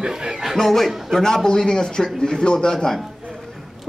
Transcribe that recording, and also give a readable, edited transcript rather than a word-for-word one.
No, wait, they're not believing us. Did you feel it that time?